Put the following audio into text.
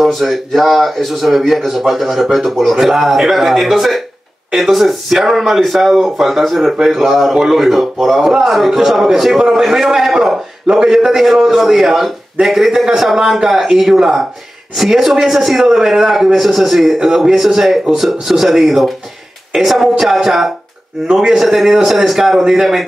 Entonces ya eso se ve bien que se falta el respeto por los reyes. Claro, claro. Entonces se ha normalizado faltarse el respeto por los views. Por ahora. Claro, sí, tú sabes que sí, pero mira un ejemplo, lo que yo te dije el otro día de Cristian Casablanca y Yulá. Si eso hubiese sido de verdad que hubiese sucedido, esa muchacha no hubiese tenido ese descaro ni de mentir.